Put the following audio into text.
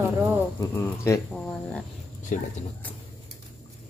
Loro. Heeh, sik. Oh, Sik, Mbak Jeneng.